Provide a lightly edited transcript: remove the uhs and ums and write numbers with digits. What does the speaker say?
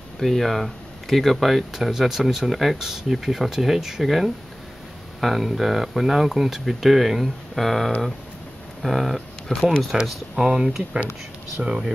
The Gigabyte Z77X UP5TH again, and we're now going to be doing a performance test on Geekbench. So here